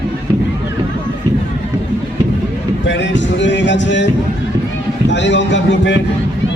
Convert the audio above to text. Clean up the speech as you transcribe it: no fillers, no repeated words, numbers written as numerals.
Parade শুরু হয়ে গেছে কালীগঙ্গা গ্রুপের।